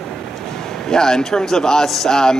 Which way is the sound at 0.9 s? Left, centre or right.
Centre.